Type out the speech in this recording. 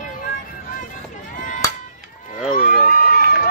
There we go.